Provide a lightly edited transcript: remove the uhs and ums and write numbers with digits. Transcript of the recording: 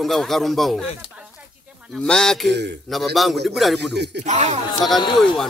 Wakarumbawo mai ake nababa angu ndibuda ribudo, saka ndiwo.